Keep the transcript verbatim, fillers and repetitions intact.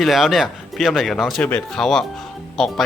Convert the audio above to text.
ที่แล้วเนี่ยพี่ออมเล็ตกับน้องเชอร์เบตเขาอะออกไป